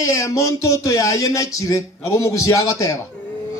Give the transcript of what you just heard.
Eyemo ntoto yaye nachire, nabo omogusia agoteba.